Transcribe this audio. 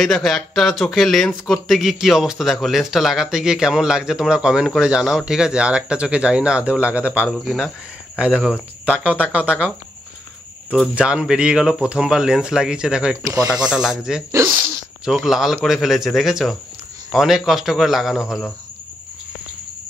এই দেখো একটা চোখে লেন্স করতে গিয়ে কি অবস্থা, দেখো লেন্সটা লাগাতে গিয়ে কেমন লাগছে তোমরা কমেন্ট করে জানাও, ঠিক আছে? আর একটা চোখে জানি না আদৌ লাগাতে পারবো কি না। এই দেখো, তাকাও তাকাও তাকাও, তো জান বেরিয়ে গেল। প্রথমবার লেন্স লাগিয়েছে, দেখো একটু কটা কটা লাগছে, চোখ লাল করে ফেলেছে, দেখেছো? অনেক কষ্ট করে লাগানো হলো।